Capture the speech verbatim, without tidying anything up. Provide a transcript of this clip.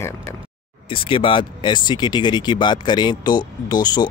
हैं। इसके बाद S C category की बात करें तो दो सौ।